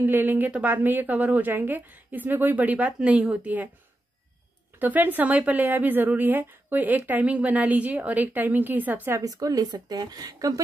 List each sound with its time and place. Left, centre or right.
0.0 s speech: right
4.7 s speech: right
9.2 s speech: right